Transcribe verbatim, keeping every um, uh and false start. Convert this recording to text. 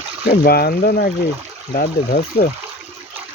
বান্ধ নাকি দাঁত দিয়ে ধরছো?